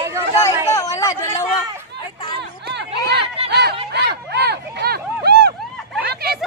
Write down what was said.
Ikaw, wala, dalawa. Ay, talo. Okay.